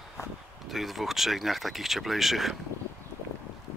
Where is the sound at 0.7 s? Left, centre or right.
Centre.